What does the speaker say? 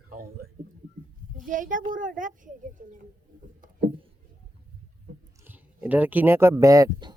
খাওয়া যায়। যেটা বড় ডাব সেটা তোলেন। এটার কি না কয় ব্যাট।